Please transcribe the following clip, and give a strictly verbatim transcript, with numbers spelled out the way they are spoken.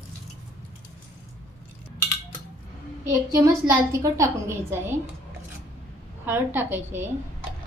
एक चमच लाल तिखट टाकून घ्यायचं आहे. हळद टाकायची आहे.